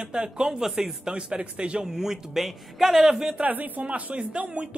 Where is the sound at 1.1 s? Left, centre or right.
Right.